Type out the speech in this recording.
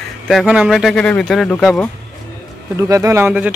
তো এখন আমরা এটাকে এটার ভিতরে ঢুকাবো। তো ঢুকাতে হলে আমাদের যে